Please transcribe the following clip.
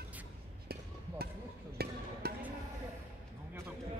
У нас есть что-то? Ну, у меня только.